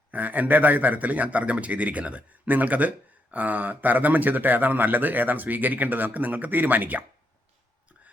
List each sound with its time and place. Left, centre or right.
0.1 s a man's voice: right